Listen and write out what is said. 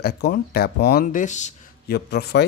Account, tap on this, your profile.